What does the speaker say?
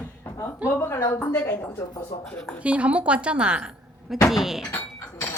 어? 뭐 먹으려고 눈 데가 있냐고 저 보소. 지인이 밥 먹고 왔잖아. 맞지?